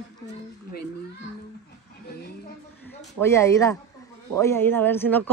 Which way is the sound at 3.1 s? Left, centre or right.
Centre.